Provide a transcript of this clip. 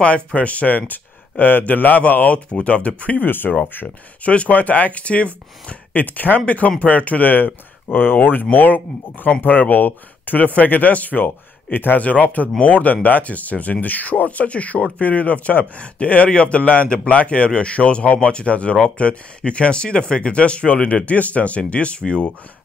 5% the lava output of the previous eruption. So it's quite active. It can be compared to the, or is more comparable to the Fagradalsfjall. It has erupted more than that, it seems, in the short, such a short period of time. The area of the land, the black area, shows how much it has erupted. You can see the Fagradalsfjall in the distance in this view.